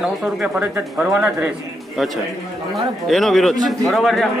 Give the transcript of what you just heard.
900 રૂપિયા ફરજિયાત ભરવાના જ રહેશે. અચ્છા, એનો વિરોધ છે. બરોબર છે.